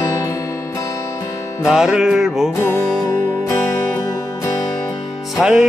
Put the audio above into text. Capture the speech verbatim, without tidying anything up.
나를 보고 살.